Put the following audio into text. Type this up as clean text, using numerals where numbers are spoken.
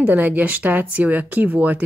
Minden egyes stációja ki volt.